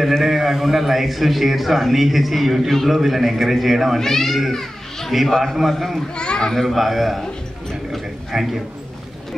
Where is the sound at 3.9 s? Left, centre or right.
Centre.